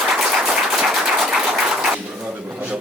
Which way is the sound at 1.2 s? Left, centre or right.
Centre.